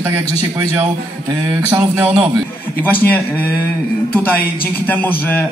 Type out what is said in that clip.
Tak jak Grzesiek powiedział, chrzanów neonowych. I właśnie tutaj dzięki temu, że